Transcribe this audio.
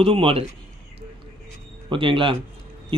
புது மாடல். ஓகேங்களா?